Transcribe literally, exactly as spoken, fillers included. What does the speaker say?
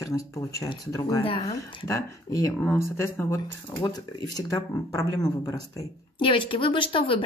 Получается другая. Да. Да? И, соответственно, вот, вот и всегда проблема выбора стоит. Девочки, вы бы что выбрали?